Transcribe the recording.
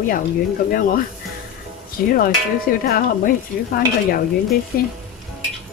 柔軟咁樣，我煮耐少少睇下可唔可以煮翻佢柔軟啲先。